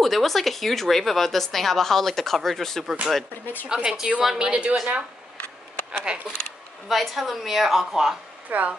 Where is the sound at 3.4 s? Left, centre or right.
Left.